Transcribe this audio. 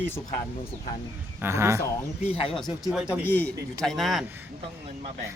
ที่สุพรรณเมืองสุพรรณ อ่าฮะ คนที่สองพี่ชายที่ถอดเสื้อชื่อว่าเจ้ายี่อยู่ชัยนาท ต้องเงินมาแบ่ง